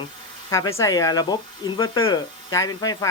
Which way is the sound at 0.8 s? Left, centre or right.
Centre.